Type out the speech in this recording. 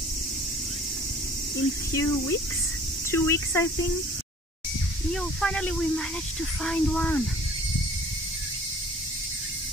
In few weeks, 2 weeks I think. Yo, finally we managed to find one.